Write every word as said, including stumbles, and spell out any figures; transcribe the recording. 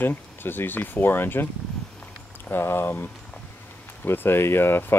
It's a Z Z four engine um, with a uh, five.